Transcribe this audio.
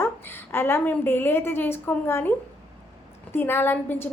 అలా మేము డైలీ అయితే చేసుకోము, కానీ తినాలనిపించిన.